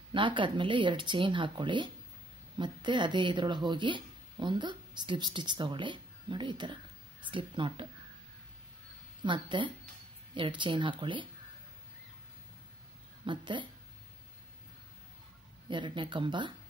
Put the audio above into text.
ನಾಲ್ಕಾದ್ಮೇಲೆ 2 chain ಹಾಕೊಳ್ಳಿ. ಮತ್ತೆ ಅದೇ ಇದ್ರೊಳಗೆ ಹೋಗಿ ಒಂದು ಸ್ಲಿಪ್ ಸ್ಟಿಚ್ ತಗೊಳ್ಳಿ. ನೋಡಿ, ಈ ಥರ ಸ್ಲಿಪ್ not. ಮತ್ತೆ 2 ಚೈನ್ ಹಾಕೊಳ್ಳಿ. ಮತ್ತೆ ಎರಡನೇ ಕಂಬ.